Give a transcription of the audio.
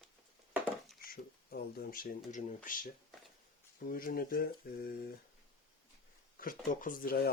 Şu aldığım şeyin ürünün fişi. Bu ürünü de 49 liraya.